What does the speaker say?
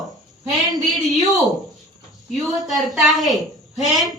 When did you, you करता है. When.